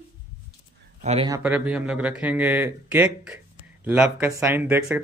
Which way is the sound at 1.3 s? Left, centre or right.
Centre.